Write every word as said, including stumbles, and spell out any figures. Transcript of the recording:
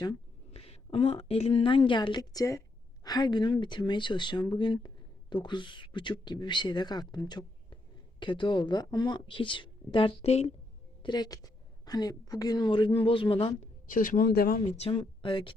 Ama elimden geldikçe her günümü bitirmeye çalışıyorum. Bugün dokuz buçuk gibi bir şeyde kalktım. Çok kötü oldu ama hiç dert değil. Direkt hani bugün moralimi bozmadan çalışmamı devam edeceğim. Ee,